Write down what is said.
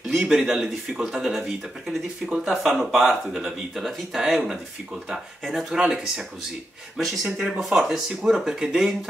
Liberi dalle difficoltà della vita, perché le difficoltà fanno parte della vita, la vita è una difficoltà, è naturale che sia così, ma ci sentiremo forti e al sicuro perché dentro